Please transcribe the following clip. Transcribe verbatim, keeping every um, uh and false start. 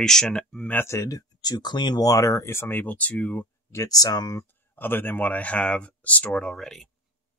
Method to clean water if I'm able to get some other than what I have stored already.